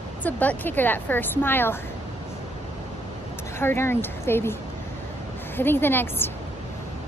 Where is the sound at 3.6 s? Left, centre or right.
Centre.